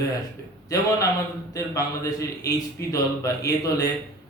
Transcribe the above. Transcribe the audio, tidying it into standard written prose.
আসবে। যেমন আমাদের বাংলাদেশের এইচপি দল বা এ দলে।